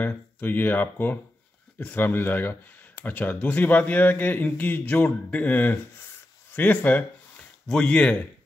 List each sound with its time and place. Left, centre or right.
0.0 s speech: left
7.6 s speech: centre